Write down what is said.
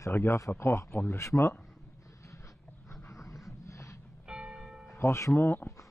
Faire gaffe, après on va reprendre le chemin. Franchement,